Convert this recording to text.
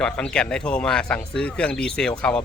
จังหวัดขอนแก่นได้โทรมาสั่งซื้อเครื่องดีเซลคาวา